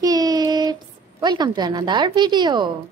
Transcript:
Kids, welcome to another video.